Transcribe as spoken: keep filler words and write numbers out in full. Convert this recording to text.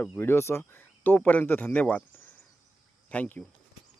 व्हिडिओसह. तोपर्यंत धन्यवाद. Thank you.